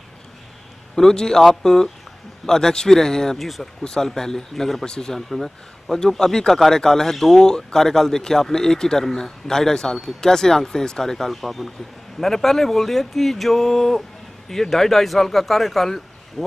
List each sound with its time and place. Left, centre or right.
0.9 s speech: centre
5.3 s a man's voice: centre